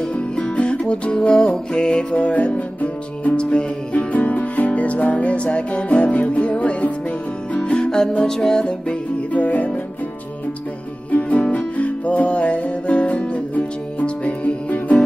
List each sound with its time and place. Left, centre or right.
0.1 s music: left
7.7 s music: centre
9.3 s music: left
11.1 s music: left